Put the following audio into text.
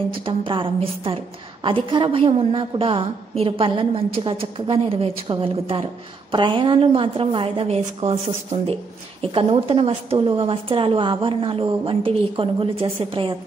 ప్రారంభిస్తారు. అధికార భయం ఉన్నా కూడా మీరు పనులను మంచిగా చక్కగా నెరవేర్చుకోగలుగుతారు. ప్రయాణాలు మాత్రం వాయిదా వేసుకోవాల్సి వస్తుంది. ఇక నూతన వస్తువులు, వస్త్రాలు, ఆభరణాలు వంటివి కొనుగోలు చేసే ప్రయత్నం.